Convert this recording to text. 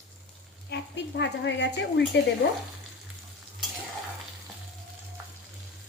এক পিঠ ভাজা হয়ে গেছে, উল্টে দেব।